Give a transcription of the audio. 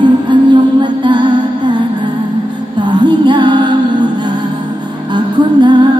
Ang iyong mata, tana, pahinga muna, ako na.